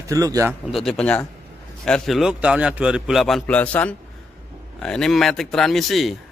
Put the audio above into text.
Deluxe ya untuk tipenya. R Deluxe tahunnya 2018-an. Nah, ini matic transmisi.